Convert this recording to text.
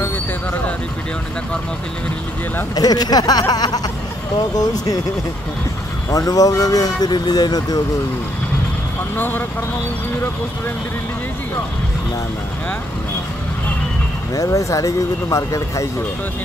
ଏତେ ଥର ରିପିଟ୍ ହେଉନି ତା କର୍ମ ଫିଲ୍ମ ରିଲିଜ ହେଲା। କ'ଣ କହୁଛି, ଅନୁଭବର ବି ଏମିତି ରିଲିଜ ହେଇନଥିବ କହୁଛି। ଅନୁଭବର କର୍ମ ମୁଭିର ପୋଷ୍ଟର ଏମିତି ରିଲିଜ ହେଇଛି କି? ନା ନା। ଆଁ? ନା, ମେହେର ଭାଇ ଶାଢ଼ୀକି କିନ୍ତୁ ମାର୍କେଟ ଖାଇଯିବ।